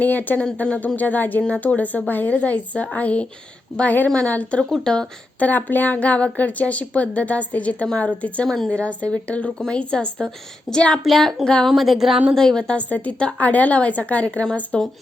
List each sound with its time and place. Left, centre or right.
0.0 s a woman's voice: left
4.8 s a woman's voice: centre
5.4 s a woman's voice: left
8.4 s speech: centre
8.7 s a woman's voice: left
11.0 s speech: centre
12.3 s a woman's voice: centre
12.7 s a woman's voice: left